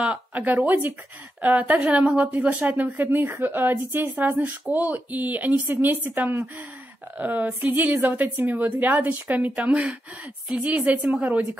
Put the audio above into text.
Огородик. Также она могла приглашать на выходных детей с разных школ, и они все вместе там следили за вот этими вот грядочками, там, следили за этим огородиком.